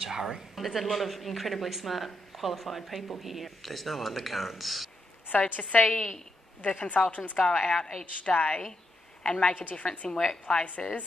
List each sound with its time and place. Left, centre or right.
0.0 s speech: centre
5.4 s a woman's voice: left
5.9 s a woman's voice: centre
6.8 s a woman's voice: left
7.3 s a woman's voice: left
10.5 s a woman's voice: left